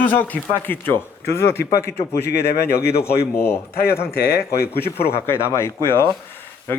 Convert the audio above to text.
조수석 뒷바퀴 쪽 보시게 되면 여기도 거의 뭐 타이어 상태 거의 90% 가까이 남아 있고요. 여기.